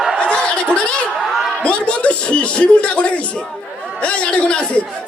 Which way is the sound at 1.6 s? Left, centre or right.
Left.